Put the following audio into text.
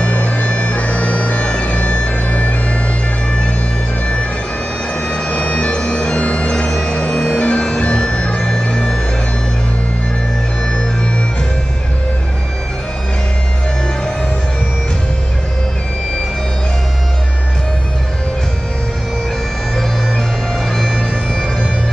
(no speech)